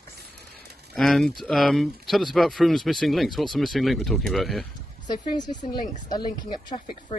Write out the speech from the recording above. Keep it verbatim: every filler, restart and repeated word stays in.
And um, tell us about Frome's Missing Links. What's the missing link we're talking about here? So Frome's Missing Links are linking up traffic-free.